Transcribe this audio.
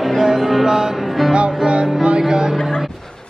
Better run, outrun my gun.